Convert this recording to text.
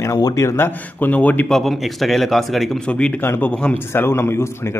ஏன்னா ஓட்டி இருந்தால் கொஞ்சம் ஓட்டி பார்ப்போம், எக்ஸ்ட்ரா கையில் காசு கிடைக்கும். ஸோ வீட்டுக்கு அனுப்ப போக மிச்ச செலவு நம்ம யூஸ் பண்ணிக்கலாம்.